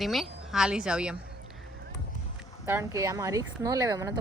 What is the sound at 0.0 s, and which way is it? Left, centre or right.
A woman's voice, centre.